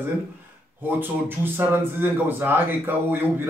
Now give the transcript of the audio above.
Zenu. Hotso djusa randzi ze ngao zahe ikao ye upvira